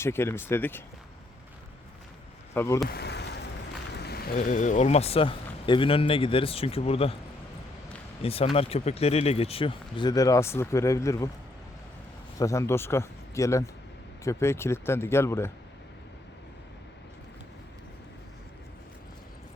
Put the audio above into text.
Çekelim istedik. Tabi burada olmazsa evin önüne gideriz. Çünkü burada insanlar köpekleriyle geçiyor. Bize de rahatsızlık verebilir bu. Zaten Doşka gelen köpeğe kilitlendi. Gel buraya.